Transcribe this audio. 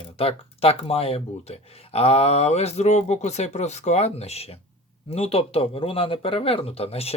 Так має бути. Але з другого боку, це про складнощі. Ну, тобто, руна не перевернута, на